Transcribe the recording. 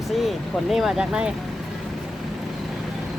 FC คนนี้มาจากไหน?